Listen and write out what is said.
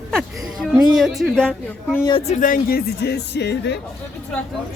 Minyatürden gezeceğiz şehri. Bir tur attığımız.